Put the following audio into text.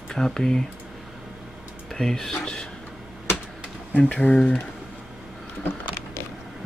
Copy, paste, enter.